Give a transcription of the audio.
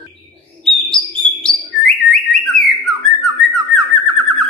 (no speech)